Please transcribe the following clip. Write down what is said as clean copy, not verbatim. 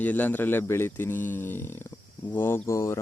ಎಲ್ಲಂದ್ರಲ್ಲೇ ಬೆಳಿತೀನಿ, ಹೋಗೋರ.